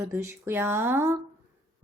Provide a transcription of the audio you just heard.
넣으시고요.